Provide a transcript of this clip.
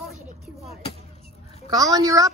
Colin, you're up.